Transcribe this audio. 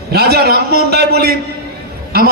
রাজা রামমোহন রায় বলি।